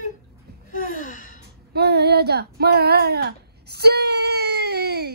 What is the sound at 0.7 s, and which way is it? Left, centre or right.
Speech, left.